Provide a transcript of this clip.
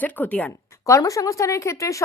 খতিয়ান। কর্মসংস্থানের ক্ষেত্রে।